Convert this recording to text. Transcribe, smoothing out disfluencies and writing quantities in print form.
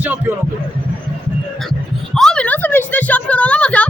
Şampiyon oldu. Abi nasıl Beşiktaş şampiyon olamaz ya?